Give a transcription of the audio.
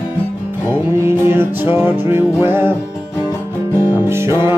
Pull me in your tawdry web. I'm sure.